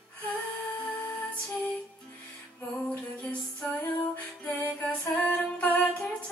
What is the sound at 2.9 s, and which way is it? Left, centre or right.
Music, centre.